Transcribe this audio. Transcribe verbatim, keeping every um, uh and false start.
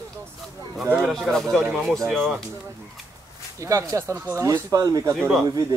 Mimi nashika na mzao Jumamosi hawa. И как часто он плодоносит? Есть пальмы, которые мы видели.